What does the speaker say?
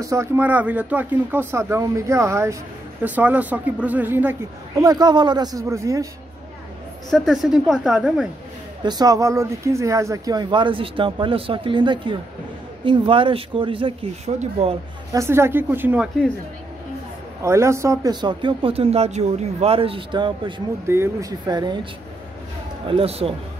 Pessoal, que maravilha. Eu tô aqui no Calçadão, Miguel Arraes. Pessoal, olha só que brusas lindas aqui. Ô mãe, qual é o valor dessas brusinhas? Isso é tecido importado, né, mãe? Pessoal, valor de R$ 15 aqui, ó, em várias estampas. Olha só que linda aqui, ó. Em várias cores aqui, show de bola. Essa já aqui continua 15? Olha só, pessoal, que oportunidade de ouro em várias estampas, modelos diferentes. Olha só.